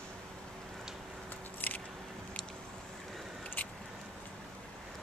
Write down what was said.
(no speech)